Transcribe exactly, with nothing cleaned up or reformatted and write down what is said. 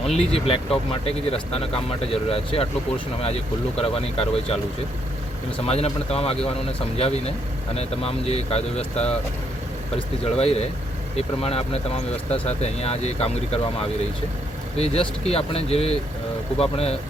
Only જે બ્લેકટોપ માટે કે જે રસ્તાના કામ માટે જરૂરિયાત છે, આટલો પોર્શન અમે આજે ખુલ્લો કરાવવાની કાર્યવાહી ચાલુ છે. એમાં સમાજના પણ તમામ આગેવાનોને સમજાવીને અને તમામ જે કાયદો વ્યવસ્થા પરિસ્થિતિ જળવાઈ રહે એ પ્રમાણે આપણે તમામ વ્યવસ્થા સાથે અહીંયા આજે કામગીરી કરવામાં આવી રહી છે. તો એ જસ્ટ કે આપણે જે અ, ખૂબ આપણે.